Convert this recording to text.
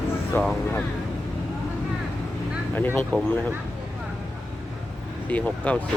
2นะครับ อันนี้ของผมนะครับ 4690